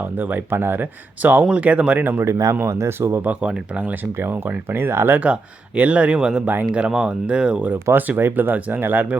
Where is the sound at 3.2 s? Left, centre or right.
Right.